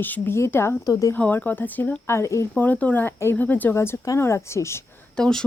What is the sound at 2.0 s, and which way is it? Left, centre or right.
Speech, left.